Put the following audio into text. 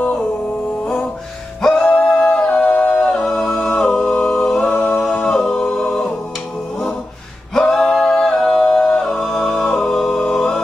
Oh.